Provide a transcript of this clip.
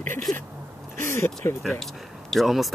Right there. You're almost.